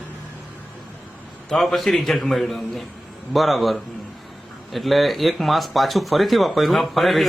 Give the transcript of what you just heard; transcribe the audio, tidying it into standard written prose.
તો પછી રિઝલ્ટ મળ્યું અમને. બરાબર, એટલે એક માસ પાછું ફરીથી વાપર્યું અને ફરીથી.